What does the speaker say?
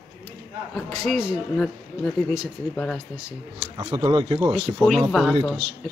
Αξίζει να τη δεις αυτή την παράσταση. Αυτό το λέω και εγώ. Έχει πολύ βάθος.